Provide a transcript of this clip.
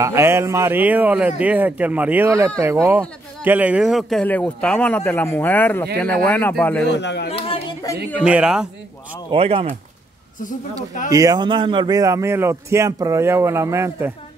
El marido, les dije que el marido le pegó, que le dijo que le gustaban las de la mujer, las tiene buenas, vale. Mira, óigame. Y eso no se me olvida a mí, siempre lo llevo en la mente.